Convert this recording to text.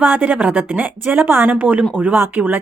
തിരുവാതിര വ്രതത്തിന് ജലപാനം പോലും ഒഴിവാക്കിയുള്ള